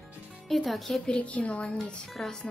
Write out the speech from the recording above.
Итак, я перекинула нить красного.